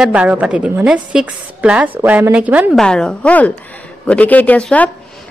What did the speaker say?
12 পাতি দিম, হয়নে? 6 প্লাছ ৱাই মানে কিমান? 12 হ'ল। গতিকে এতিয়া চোৱা।